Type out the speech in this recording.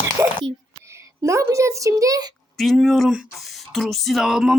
Ne yapacağız şimdi? Bilmiyorum. Dur, silah almam.